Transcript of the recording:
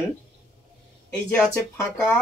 এই যে আছে ফাঁকা।